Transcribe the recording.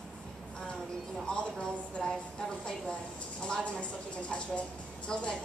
You know, all the girls that I've ever played with, a lot of them I still keep in touch with. Girls that I